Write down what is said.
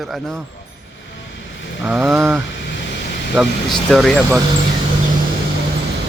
Ano? Ah, love story about.